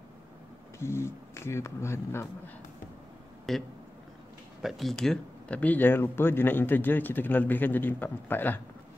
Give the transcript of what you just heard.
3.6 lah. 43. Tapi jangan lupa dia nak integer, kita kena lebihkan jadi 44 lah.